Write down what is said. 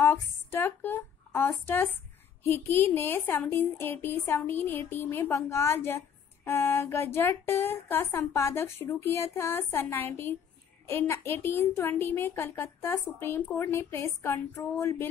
Augustus Hicky ने 1780 में Bengal gazette का संपादक शुरू किया था। सन 1820 में कलकत्ता सुप्रीम कोर्ट ने press control bill.